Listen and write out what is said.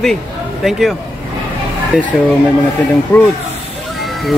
Thank you. Okay, so may mga tindang fruits.